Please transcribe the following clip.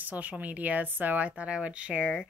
Social media, so I thought I would share.